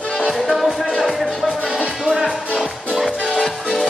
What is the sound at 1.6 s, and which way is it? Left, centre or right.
Music, right.